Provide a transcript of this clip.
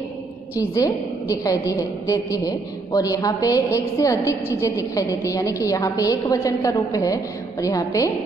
चीज़ें दिखाई देती है और यहाँ पे एक से अधिक चीज़ें दिखाई देती है, यानी कि यहाँ पे एक वचन का रूप है और यहाँ पे।